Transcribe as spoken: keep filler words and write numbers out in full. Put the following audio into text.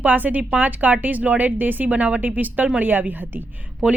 પાસેથી પાંચ cartridge loaded દેશી બનાવટી પિસ્તલ મળી આવી હતી. પોલીસ.